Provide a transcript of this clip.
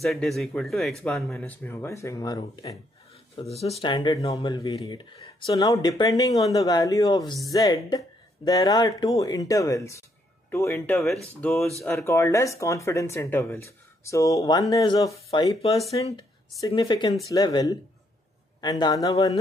Z is equal to x bar minus mu by sigma root n. So this is standard normal variate. So now depending on the value of z, there are two intervals. Those are called as confidence intervals. So one is of 5% significance level and the another one